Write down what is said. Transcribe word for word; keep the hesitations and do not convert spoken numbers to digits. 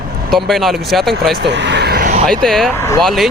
తొంభై నాలుగు శాతం క్రైస్తవులు. అయితే వాళ్ళు ఏం